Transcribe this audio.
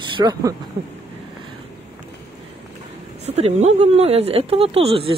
Смотри, много-много. Этого тоже здесь.